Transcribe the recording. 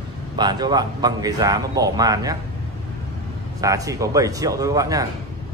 Bán cho bạn bằng cái giá mà bỏ màn nhé. Giá chỉ có 7 triệu thôi các bạn nhá.